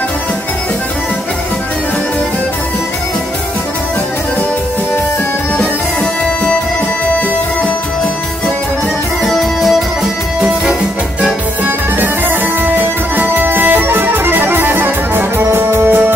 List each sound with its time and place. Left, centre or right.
9.3 s music: centre
10.4 s music: centre
11.6 s music: right